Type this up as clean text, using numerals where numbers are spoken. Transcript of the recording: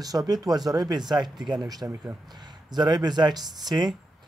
ثابت و ضرایب z دیگه نوشته می‌کنیم. ضرایب z 3.